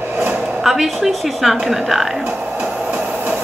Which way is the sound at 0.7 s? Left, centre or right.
Centre.